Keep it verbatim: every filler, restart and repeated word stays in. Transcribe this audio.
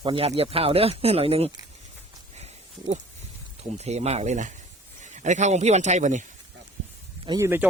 ขออนุญาตเหยียบข้าวเด้อ หน่อยหนึง โอ้ ทุ่มเทมากเลยนะ อันนี้ข้าวของพี่วันชัยป่ะนี่ อันนี้อยู่ในจ